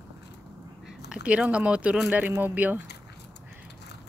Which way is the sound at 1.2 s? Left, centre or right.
Centre.